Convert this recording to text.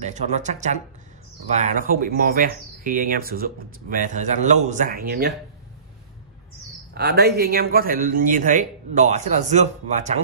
Để cho nó chắc chắn và nó không bị mo ve khi anh em sử dụng về thời gian lâu dài anh em nhé. Ở đây thì anh em có thể nhìn thấy đỏ sẽ là dương và trắng.